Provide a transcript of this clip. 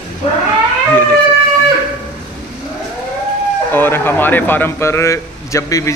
ये देख सकते हैं। और हमारे फार्म पर जब भी।